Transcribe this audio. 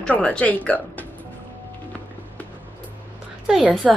中了这一个，这颜色。